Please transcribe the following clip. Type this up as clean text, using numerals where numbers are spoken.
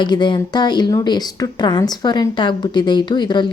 ಆಗಿದೆ ಅಂತ. ಇಲ್ಲಿ ನೋಡಿ, ಎಷ್ಟು ಟ್ರಾನ್ಸ್ಪರೆಂಟ್ ಆಗಿಬಿಟ್ಟಿದೆ ಇದು. ಇದರಲ್ಲಿ.